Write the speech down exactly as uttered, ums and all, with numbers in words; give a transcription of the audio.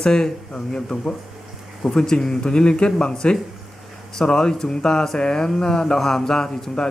C ở nghiệm tổng của, của phương trình thuần nhiên liên kết bằng xê ích. Sau đó thì chúng ta sẽ đạo hàm ra thì chúng ta.